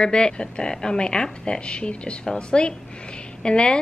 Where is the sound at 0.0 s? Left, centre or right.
Left.